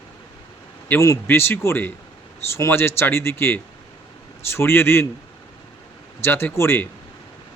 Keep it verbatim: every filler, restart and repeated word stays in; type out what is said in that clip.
এবং বেশি করে সমাজের চারিদিকে ছড়িয়ে দিন, যাতে করে।